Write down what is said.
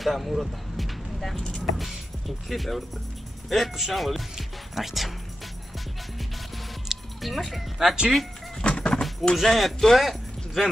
Да, мурата. Да. Окей, да, брате. Е, пошла, ли? Айде. Имаш ли? Значи, положението е 2.